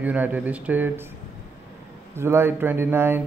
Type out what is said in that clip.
United States. July 29,